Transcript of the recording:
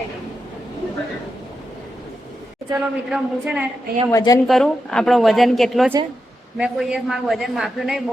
ચલો મિત્રો, હું છે ને અહીંયા વજન કરું. આપણો વજન કેટલો છે? મેં કોઈ દિવસ મારું વજન માપ્યું નહીં.